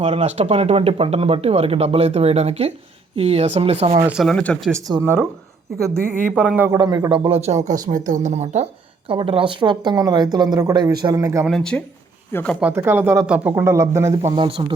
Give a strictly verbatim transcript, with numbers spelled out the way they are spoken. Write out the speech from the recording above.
వారు నష్టపోయినటువంటి పంటను బట్టి వారికి డబ్బులు అయితే వేయడానికి ఈ అసెంబ్లీ సమావేశాలను చర్చిస్తూ ఉన్నారు. ఇక దీ ఈ పరంగా కూడా మీకు డబ్బులు వచ్చే అవకాశం అయితే ఉందన్నమాట. కాబట్టి రాష్ట్ర వ్యాప్తంగా ఉన్న రైతులందరూ కూడా ఈ విషయాలన్నీ గమనించి ఈ యొక్క పథకాల ద్వారా తప్పకుండా లబ్ధి అనేది పొందాల్సి ఉంటుంది.